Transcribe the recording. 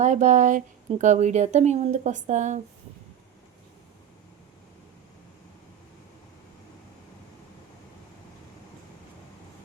Bye bye. ఇంకో వీడియోతో మీ ముందుకు వస్తా.